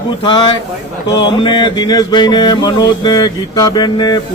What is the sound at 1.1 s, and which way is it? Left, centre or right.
Mantra, centre.